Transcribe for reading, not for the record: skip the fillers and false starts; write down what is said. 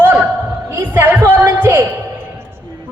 ఈ cell phone నుంచి.